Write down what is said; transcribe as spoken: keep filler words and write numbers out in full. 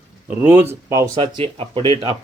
रोज पावसाचे अपडेट.